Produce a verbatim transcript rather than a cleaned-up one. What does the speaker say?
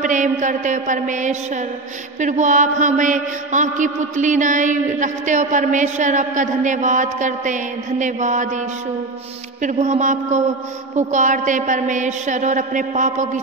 प्रेम करते हो परमेश्वर। प्रभु आप हमें आँख की पुतली नहीं रखते हो परमेश्वर, आपका धन्यवाद करते हैं। धन्यवाद यीशु। प्रभु हम आपको पुकारते हैं परमेश्वर और अपने पापों की।